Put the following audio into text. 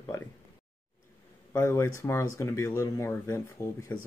Everybody. By the way, tomorrow's going to be a little more eventful because